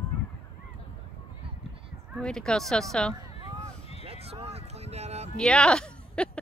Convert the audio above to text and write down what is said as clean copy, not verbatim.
Way to go, Soso. Is that Soren that cleaned that up? Yeah.